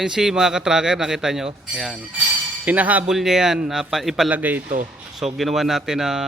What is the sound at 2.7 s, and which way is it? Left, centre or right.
Speech, right.